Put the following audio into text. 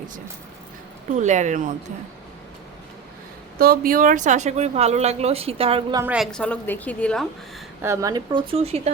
Two লেয়ারের মধ্যে। তো ভিউয়ার্স, আশা করি ভালো লাগলো। সীতাহারগুলো আমরা এক ঝলক দেখিয়ে দিলাম, মানে প্রচুর সীতাহার।